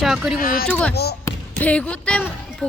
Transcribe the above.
자, 그리고 이쪽은 배구 때문.